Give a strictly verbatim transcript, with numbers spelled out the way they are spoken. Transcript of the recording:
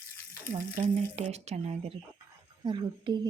ಒಗ್ಗರಣೆ ಟೇಸ್ಟ್ ಚೆನ್ನಾಗಿರುತ್ತೆ. ರೊಟ್ಟಿಗೆ.